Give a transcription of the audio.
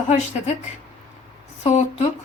Haşladık. Soğuttuk.